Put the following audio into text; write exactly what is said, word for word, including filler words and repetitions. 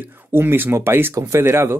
Un mismo país confederado.